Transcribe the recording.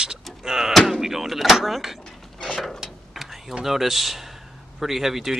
We go into the trunk. You'll notice pretty heavy duty.